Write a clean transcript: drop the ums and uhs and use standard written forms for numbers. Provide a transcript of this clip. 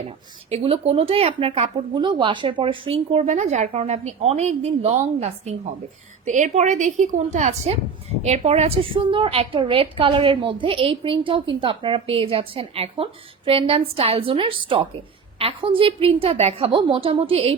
না। এগুলো কোনোটাই আপনার কাপড়গুলো ওয়াশের পরে শ্রিঙ্ক করবে না, যার কারণে আপনি অনেক দিন লং লাস্টিং হবে। তো এরপরে দেখি কোনটা আছে। এরপরে আছে সুন্দর একটা রেড কালারের মধ্যে, এই প্রিন্টটাও কিন্তু আপনারা পেয়ে যাচ্ছেন এখন trend and style জোনের স্টকে। এখন যে প্রিন্টটা দেখাবো মোটামুটি এই